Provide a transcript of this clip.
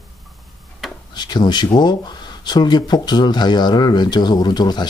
시켜 놓으시고 솔기폭 조절 다이얼을 왼쪽에서 오른쪽으로 다시.